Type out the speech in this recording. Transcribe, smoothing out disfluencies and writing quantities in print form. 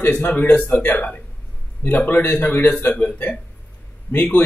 చేసిన వీడియోస్లోకి వెళ్ళాలి. మీరు అప్లోడ్ చేసిన వీడియోస్లోకి వెళ్తే మీకు